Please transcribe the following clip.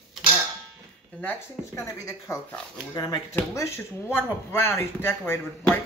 Now, the next thing is going to be the cocoa. We're going to make delicious, wonderful brownies decorated with white